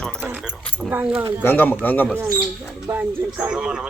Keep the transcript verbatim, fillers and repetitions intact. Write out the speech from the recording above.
తల్లి పేరు? గంగమ్మ, గంగమ్మ. గంగమ్మ.